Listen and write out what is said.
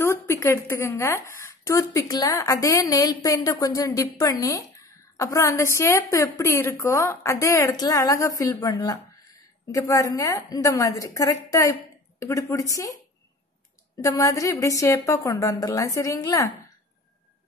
Tooth big எடுத்துக்கோங்க. Tooth பிக்கில் அதே nail பெயிண்ட்டை கொஞ்சம் டிப் பண்ணி அப்புறம் அந்த ஷேப் எப்படி இருக்கோ அதே இடத்துல அழகாக ஃபில் பண்ணலாம். இங்கே பாருங்க, இந்த மாதிரி கரெக்டாக இப்படி பிடிச்சி இந்த மாதிரி இப்படி ஷேப்பாக கொண்டு வந்துடலாம். சரிங்களா?